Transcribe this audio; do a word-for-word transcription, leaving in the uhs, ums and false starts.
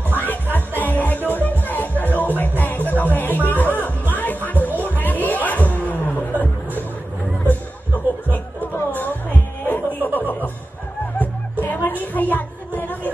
ไม้ขัดแตกแหกดูได้แตกถ้ารู้ไม่แตกก็ต้องแหกมา ไม้ขัดกูแหก โอ้โหแหม แหมวันนี้ขยันจังเลยนะมี